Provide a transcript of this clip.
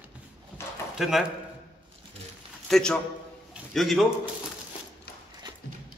됐나요? 됐죠? 여기도.